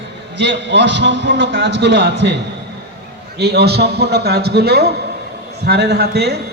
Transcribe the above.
যে অসম্পূর্ণ কাজগুলো আছে, এই অসম্পূর্ণ কাজগুলো স্যারের হাতে।